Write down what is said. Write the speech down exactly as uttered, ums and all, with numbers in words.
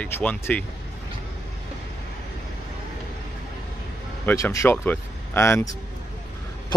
H one T, which I'm shocked with. And